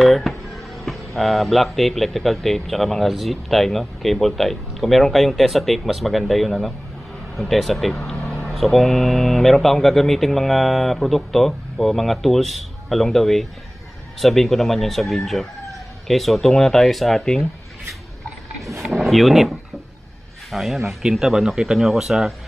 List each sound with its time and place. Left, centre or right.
0.0 s speech: centre
8.2 s vehicle: centre
8.5 s speech: centre
18.6 s drawer open or close: centre
20.5 s speech: centre